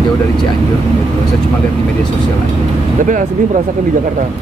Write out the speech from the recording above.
Jauh dari Cianjur gitu. Saya cuma lihat di media sosial aja. Tapi asli merasakan di Jakarta?